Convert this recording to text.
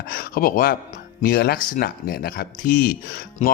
เขาบอกว่ามีลักษณะเนี่ยนะครับที่ง